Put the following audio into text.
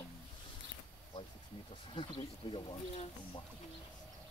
5-6 meters, bigger ones. Yes.